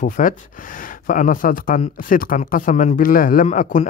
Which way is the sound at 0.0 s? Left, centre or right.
Left.